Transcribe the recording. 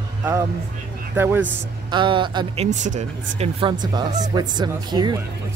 There was an incident in front of us with some queue.